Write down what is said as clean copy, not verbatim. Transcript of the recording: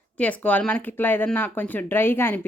చేసుకోవాలి. మనకి ఇట్లా ఏదన్నా కొంచెం డ్రైగా.